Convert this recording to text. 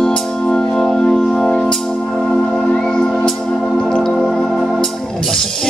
Og så.